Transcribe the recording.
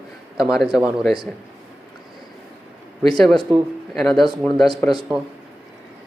તમારે જવાનું રહેશે. વિષય વસ્તુ, એના 10 ગુણ, 10 પ્રશ્નો.